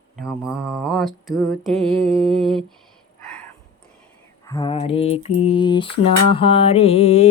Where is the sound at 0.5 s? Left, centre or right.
Centre.